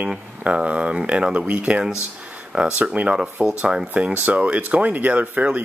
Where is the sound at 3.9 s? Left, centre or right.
Right.